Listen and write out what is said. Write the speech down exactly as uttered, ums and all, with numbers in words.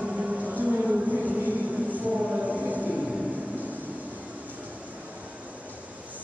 Two fifty, four fifty.